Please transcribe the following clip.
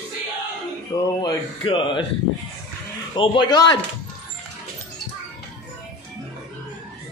Oh my god. Oh my god!